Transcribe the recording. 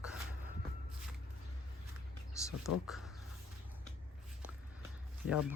Садок. Яблук.